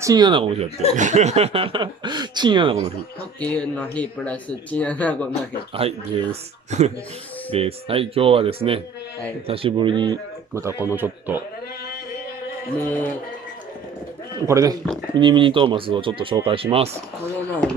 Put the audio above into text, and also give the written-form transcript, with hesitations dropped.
チンアナゴの日やって。チンアナゴの日。時の日プラスチンアナゴの日。はい、です。です。はい、今日はですね、はい。久しぶりにまたこのちょっと、もう、これね、ミニミニトーマスをちょっと紹介します。これの。